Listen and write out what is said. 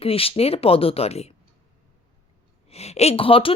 কৃষ্ণের পদতলে। এই ঘটনা।